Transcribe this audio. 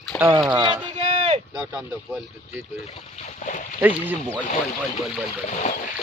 দাও, টান দাও, বল দিয়ে ধরে। এই যে বল বল বল বল বল বল।